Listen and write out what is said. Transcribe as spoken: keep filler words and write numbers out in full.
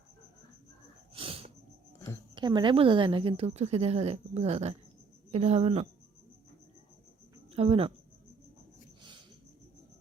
ক্যামেরায় বোঝা যায় না, কিন্তু চোখে দেখা যায়, বোঝা যায়। এটা হবে না, হবে না।